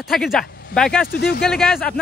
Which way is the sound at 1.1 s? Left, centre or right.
Left.